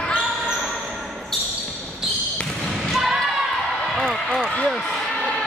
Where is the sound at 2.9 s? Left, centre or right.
Centre.